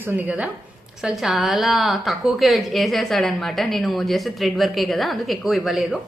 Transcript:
ఉంది కదా, అసలు చాలా తక్కువకే వేసేసాడనమాట. నేను జస్ట్ థ్రెడ్ వర్కే కదా, అందుకు ఎక్కువ ఇవ్వలేదు.